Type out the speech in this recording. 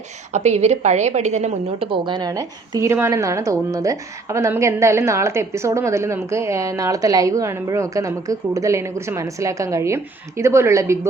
അപ്പോൾ ഇവർ പഴയ പടി തന്നെ മുന്നോട്ട് പോകാനാണ് തീരുമാനം എന്നാണ് തോന്നുന്നത്. അപ്പോൾ നമുക്ക് എന്തായാലും നാളത്തെ എപ്പിസോഡ് മുതൽ നമുക്ക് നാളത്തെ ലൈവ് കാണുമ്പോഴും ഒക്കെ നമുക്ക് കൂടുതൽ ഇതിനെക്കുറിച്ച് മനസ്സിലാക്കാൻ കഴിയും. ഇതുപോലുള്ള ബിഗ്